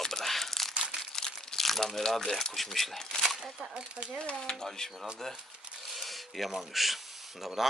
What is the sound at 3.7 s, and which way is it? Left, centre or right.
Speech, right.